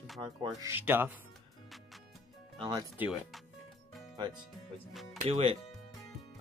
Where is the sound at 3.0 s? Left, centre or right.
Centre.